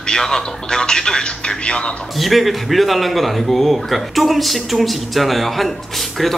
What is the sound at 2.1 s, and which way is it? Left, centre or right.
Speech, centre.